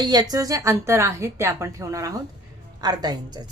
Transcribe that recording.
याचं जे अंतर आहे ते आपण ठेवणार आहोत अर्धा इंचाचं.